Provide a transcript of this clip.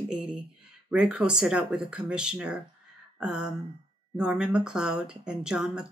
80, Redcrow set out with a commissioner, Norman McLeod and John